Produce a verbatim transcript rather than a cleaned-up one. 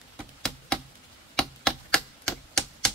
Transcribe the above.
(no speech)